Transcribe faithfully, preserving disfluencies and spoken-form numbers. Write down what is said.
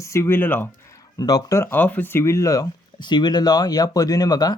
Civil Law, Doctor of Civil Law Civil Law या पदवीने बघा.